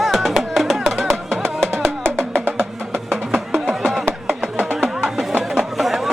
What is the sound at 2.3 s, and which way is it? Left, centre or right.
Music, right.